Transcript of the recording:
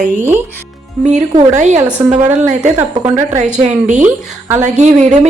మీరు కూడా ఈ అలసంద వడలను అయితే తప్పకుండా ట్రై చేయండి. అలాగే ఈ వీడియో.